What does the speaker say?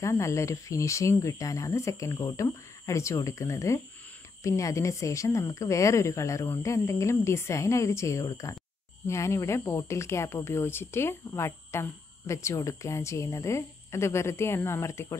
നല്ലൊരു ഫിനിഷിങ് കിട്ടാനാണ് സെക്കൻഡ് കോട്ടും അടിച്ചു കൊടുക്കുന്നത്. പിന്നെ അതിന് ശേഷം നമുക്ക് വേറൊരു കളർ കൊണ്ട് എന്തെങ്കിലും ഡിസൈൻ അതിൽ ചെയ്ത് കൊടുക്കാം. ഞാനിവിടെ ബോട്ടിൽ ക്യാപ്പ് ഉപയോഗിച്ചിട്ട് വട്ടം വെച്ച് കൊടുക്കുകയാണ് ചെയ്യുന്നത്. അത് വെറുതെ ഒന്ന് അമർത്തി.